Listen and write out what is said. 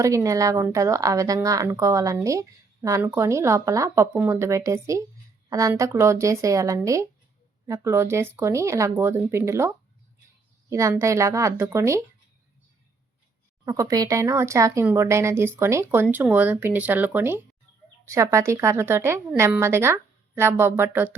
గిన్నె ఎలాగ ఉంటుందో ఆ విధంగా అనుకోవాలండి. అలా అనుకొని లోపల పప్పు ముద్ద పెట్టేసి అదంతా క్లోజ్ చేసేయాలండి. ఇలా క్లోజ్ చేసుకొని ఇలా గోధుమ పిండిలో ఇదంతా ఇలాగా అద్దుకొని ఒక పీటైనా ఒక చాకింగ్ బోర్డు అయినా తీసుకొని కొంచెం గోధుమ పిండి చల్లుకొని చపాతీ కర్రతోటే నెమ్మదిగా ఇలా బొబ్బట్టు.